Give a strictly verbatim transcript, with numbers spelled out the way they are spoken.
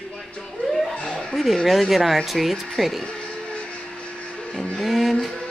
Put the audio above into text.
We did really good on our tree. It's pretty. And then